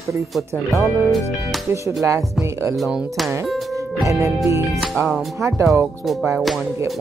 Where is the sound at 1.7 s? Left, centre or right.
Right.